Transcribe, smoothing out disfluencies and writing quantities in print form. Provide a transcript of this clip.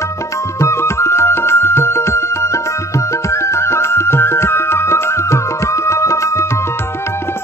(no speech)